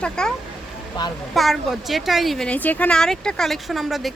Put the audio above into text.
টাকা পার গজ, যেটাই নেবেন। এই যে এখানে আরেকটা কালেকশন আমরা।